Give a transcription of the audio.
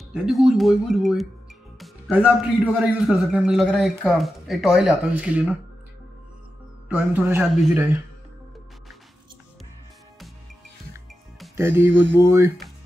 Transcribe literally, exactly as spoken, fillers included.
Teddy good boy, good boy. Guys आप treat वगैरह use कर सकते हैं। मुझे लग रहा है एक एक टॉय ले आता हूँ इसके लिए ना, टॉय में थोड़ा शायद बिजी रहे। Teddy good boy.